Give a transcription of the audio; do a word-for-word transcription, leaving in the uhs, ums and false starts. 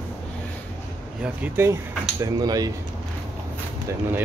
E aqui tem, terminando aí, terminando aí.